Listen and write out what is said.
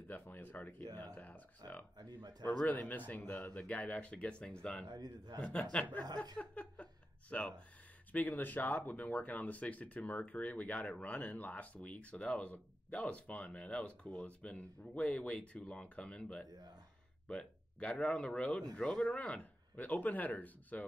It definitely is hard to keep me on task. So I need my task. We're really missing the guy that actually gets things done. I need the taskmaster back. So, speaking of the shop, we've been working on the 62 Mercury. We got it running last week, so that was fun, man. That was cool. It's been way, way too long coming, but got it out on the road and drove it around with open headers. So.